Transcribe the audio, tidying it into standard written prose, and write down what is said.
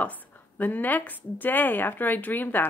The next day after I dreamed that,